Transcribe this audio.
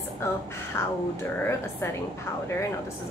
A powder, a setting powder. Now this is